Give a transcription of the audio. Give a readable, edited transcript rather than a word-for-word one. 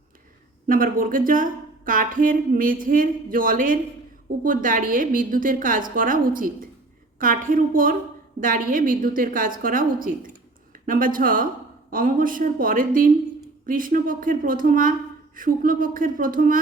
Number বর্গের জ, কাঠের মেঝের জলের উপর দাঁড়িয়ে বিদ্যুতের কাজ করা উচিত। কাঠের উপর দাঁড়িয়ে বিদ্যুতের কাজ করা উচিত। নাম্বার ঝ, অমাবস্যার পরের দিন, কৃষ্ণপক্ষের প্রথমা, শুক্লপক্ষের প্রথমা।